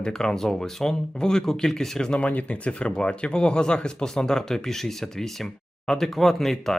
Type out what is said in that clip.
Екран з Always On, велику кількість різноманітних циферблатів, вологозахист по стандарту IP68, адекватний та